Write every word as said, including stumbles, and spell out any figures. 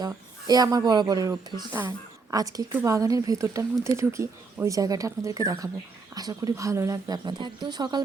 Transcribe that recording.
এ আমার বরাবরের অভ্যেস। তাই আজকে একটু বাগানের ভেতরটার মধ্যে ঢুকি, ওই জায়গাটা আপনাদেরকে দেখাবো। আশা করি ভালো লাগবে আপনাদের। একদম সকাল।